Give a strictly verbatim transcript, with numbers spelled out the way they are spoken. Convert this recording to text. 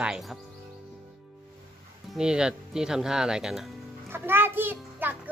ก่ครับ นี่จะนี่ทำท่าอะไรกันนะ ทำหน้าที่อยาก